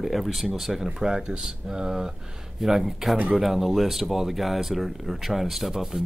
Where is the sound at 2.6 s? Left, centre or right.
Centre.